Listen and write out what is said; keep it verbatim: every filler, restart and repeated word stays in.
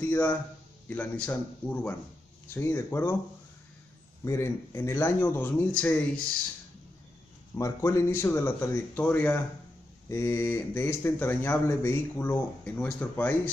Tiida y la Nissan Urvan. ¿Sí? ¿De acuerdo? Miren, en el año dos mil seis marcó el inicio de la trayectoria eh, de este entrañable vehículo en nuestro país.